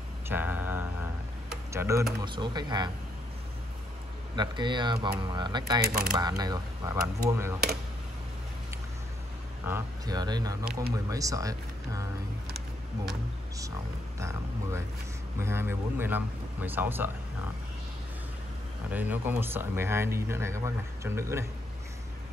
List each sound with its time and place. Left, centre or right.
0.3 s a sound: centre
1.5 s speech: centre
4.4 s speech: centre
9.7 s speech: centre
15.3 s speech: centre
18.9 s speech: centre